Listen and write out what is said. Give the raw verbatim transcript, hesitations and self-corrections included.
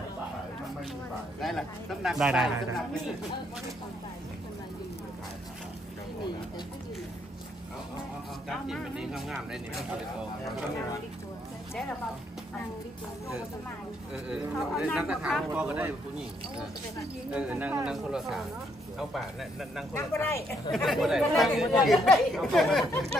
ได้ละสำนัก ได้ได้ได้ เอาเอาเอาเอาจับที่มันดีงามๆได้นี่มันจะออก เออเออเออนั่งกระถางพอก็ได้ผู้หญิงเออเออนั่งนั่งคนละทางเอาป่านั่งนั่งคนละ นั่งก็ได้ นั่งก็ได้ นั่งก็ได้